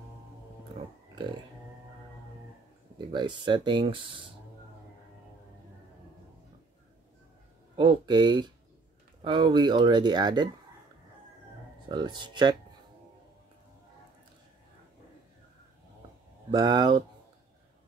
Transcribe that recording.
Okay, device settings. Okay, are we already added? So let's check. About.